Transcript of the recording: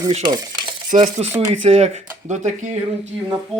Мішати. Це стосується як до таких ґрунтів на.